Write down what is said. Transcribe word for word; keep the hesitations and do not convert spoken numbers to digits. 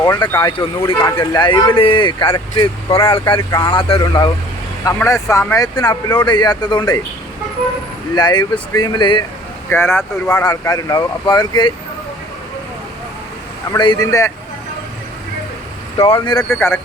ടോളിന്റെ കാഴ്ച ഒന്നുകൂടി കാണിച്ച ലൈവിൽ കറക്റ്റ് കുറേ ആൾക്കാർ കാണാത്തവരുണ്ടാവും. നമ്മുടെ സമയത്തിന് അപ്ലോഡ് ചെയ്യാത്തതുകൊണ്ടേ ലൈവ് സ്ട്രീമിൽ കയറാത്ത ഒരുപാട് ആൾക്കാരുണ്ടാവും. അപ്പോൾ അവർക്ക് നമ്മുടെ ഇതിന്റെ ടോൾ നിരക്ക് കറക്റ്റ്.